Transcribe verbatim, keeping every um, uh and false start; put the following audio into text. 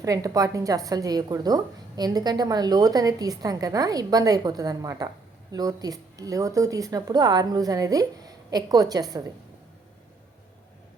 Front part నుంచి అస్సలు చేయకూడదు, ఎందుకంటే మనం లోతు అనేది తీస్తాం కదా, ఇబ్బంది అయిపోతుంది అనమాట. లోతు తీ లోతు తీసినప్పుడు ఆర్మ్ లూజ్ అనేది ఎక్కువ వచ్చేస్తుంది.